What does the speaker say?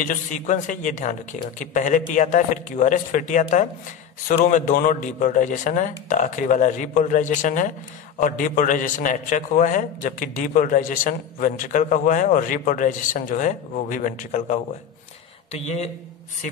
ये जो सीक्वेंस है ये ध्यान रखिएगा कि पहले पी आता है, फिर QRS, फिर टी आता है। शुरू में दोनों डीपोलराइजेशन है, तो आखिरी वाला रिपोलराइजेशन है, और डीपोलराइजेशन एट्रिया हुआ है, जबकि डीपोलराइजेशन वेंट्रिकल का हुआ है और रिपोलराइजेशन जो है वो भी वेंट्रिकल का हुआ है। तो ये।